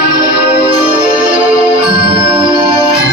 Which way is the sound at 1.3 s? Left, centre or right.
Centre.